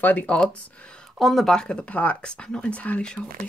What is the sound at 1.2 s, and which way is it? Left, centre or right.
Speech, centre.